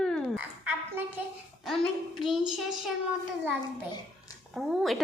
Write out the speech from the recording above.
আপনাকে অনেক প্রিন্সেসের মতো লাগবে। ও, এটা।